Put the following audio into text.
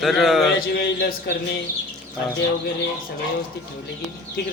तर वेळेच्या वेळी लस करणे, खाद्य वगैरे सगळे व्यवस्थित ठेवले की ठीक.